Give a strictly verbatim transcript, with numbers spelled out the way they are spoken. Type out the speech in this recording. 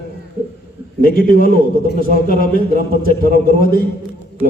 Negative હાલો તો તમને સહકાર આપે, ગ્રામ પંચાયત ઠરાવ કરવા દે. એટલે.